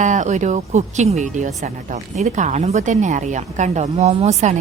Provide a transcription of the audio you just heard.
ഒരു കുക്കിംഗ് വീഡിയോസാണ് കേട്ടോ. ഇത് കാണുമ്പോൾ തന്നെ അറിയാം, കണ്ടോ, മോമോസാണ്.